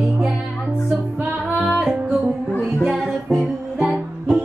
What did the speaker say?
We got so far to go, we gotta feel that.